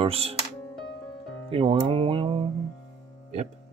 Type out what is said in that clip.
Yep.